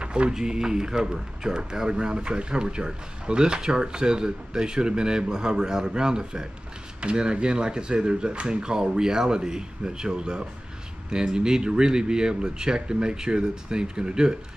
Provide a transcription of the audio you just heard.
OGE hover chart, out of ground effect hover chart. Well, this chart says that they should have been able to hover out of ground effect. And then again, like I say, there's that thing called reality that shows up, and you need to really be able to check to make sure that the thing's going to do it.